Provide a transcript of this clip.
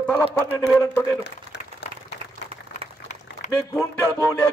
తల 12,000 అంటూ నేను. మీ గుంటె భూమి.